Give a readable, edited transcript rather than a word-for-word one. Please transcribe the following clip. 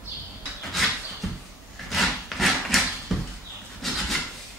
(no speech)